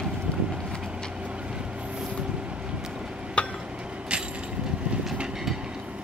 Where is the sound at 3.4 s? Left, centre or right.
Left.